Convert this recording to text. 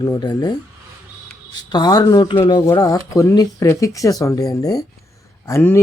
Note అండి. Star నోట్లలో కూడా కొన్ని ప్రిఫిక్సెస్ ఉంటాయండి. అన్ని.